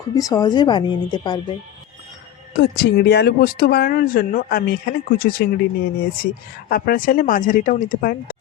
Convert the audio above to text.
খুবই সহজে বানিয়ে নিতে পারবে। তো চিংড়ি আলু পোস্ত বানানোর জন্য আমি এখানে কুচো চিংড়ি নিয়ে নিয়েছি। আপনারা চাইলে মাঝারিটাও নিতে পারেন।